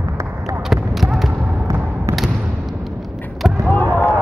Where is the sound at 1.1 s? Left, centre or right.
Centre.